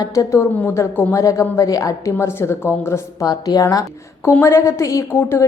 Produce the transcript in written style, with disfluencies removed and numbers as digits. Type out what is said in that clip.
മറ്റത്തൂർ മുതൽ കുമരകം വരെ അട്ടിമറിച്ചത് കോൺഗ്രസ് പാർട്ടിയാണ്. കുമരകത്ത് ഈ കൂട്ടുകെട്ട്.